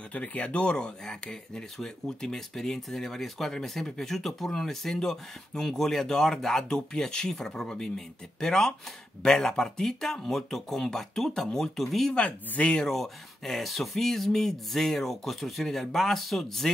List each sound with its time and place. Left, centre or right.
0.1 s speech: left
0.5 s speech: left; by 16.7 s centre